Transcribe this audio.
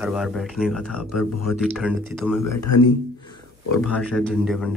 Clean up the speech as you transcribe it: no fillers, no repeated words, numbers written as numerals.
हर बार बैठने का था पर बहुत ही ठंड थी तो मैं बैठा नहीं। और बाहर शायद झंडे वंडे।